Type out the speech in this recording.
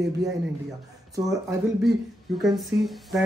Arabia in India. So I will be, you can see the